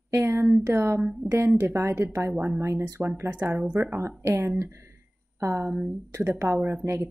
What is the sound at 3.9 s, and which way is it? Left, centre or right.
A woman's voice, right.